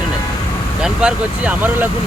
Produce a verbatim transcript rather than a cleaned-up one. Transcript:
Gun park వచ్చి అమరులకు.